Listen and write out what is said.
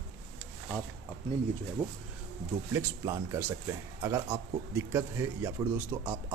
आप अपने लिए जो है वो डुप्लेक्स प्लान कर सकते हैं। अगर आपको दिक्कत है या फिर दोस्तों आप।